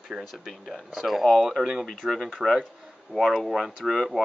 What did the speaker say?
Appearance of being done. So everything will be driven correct. Water will run through it.